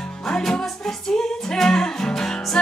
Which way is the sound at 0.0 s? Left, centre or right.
Centre.